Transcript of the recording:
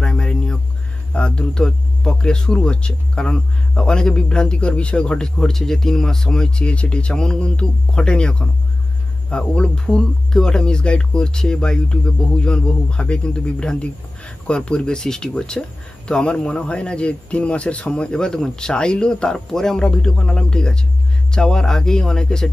Primary নিয়োগ দ্রুত প্রক্রিয়া শুরু হচ্ছে। কারণ অনেকে বিভ্রান্তিকর বিষয় ঘটছে যে 3 মাস সময় চেয়েছে টেয়েছে, এমন কিন্তু ঘটেনি এখনও। ওগুলো ভুল, কেউ একটা মিসগাইড করছে বা ইউটিউবে বহুজন বহুভাবে কিন্তু বিভ্রান্তিকর পরিবেশ সৃষ্টি করছে। তো আমার মনে হয় না যে 3 মাসের সময়। এবার দেখুন, চাইলো তারপরে আমরা ভিডিও বানালাম, ঠিক আছে, চাওয়ার আগেই অনেকে সেটা।